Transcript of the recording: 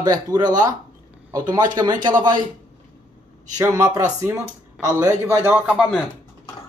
Abertura lá, automaticamente ela vai chamar para cima, a LED vai dar o acabamento.